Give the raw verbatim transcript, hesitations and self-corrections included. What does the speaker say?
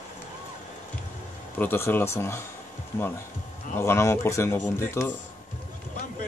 Proteger la zona. Vale. Nos ganamos por cinco puntitos.